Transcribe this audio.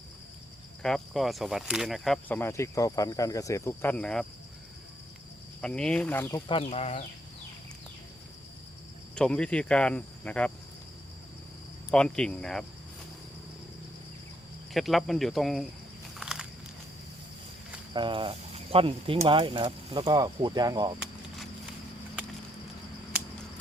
ครับก็สวัสดีนะครับ สมาชิกทอฝันการเกษตรทุกท่านนะครับ วันนี้นำทุกท่านมา ชมวิธีการนะครับ ตอนกิ่งนะครับ เคล็ดลับมันอยู่ตรง ควันทิ้งไว้นะครับ แล้วก็ขูดยางออก